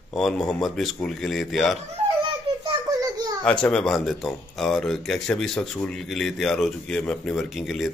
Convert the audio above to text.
और मोहम्मद भी स्कूल के लिए तैयार। अच्छा मैं बांध देता हूँ। और कैक्शा भी इस वक्त स्कूल के लिए तैयार हो चुकी है, मैं अपनी वर्किंग के लिए।